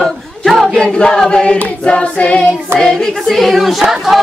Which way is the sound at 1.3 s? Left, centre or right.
Centre.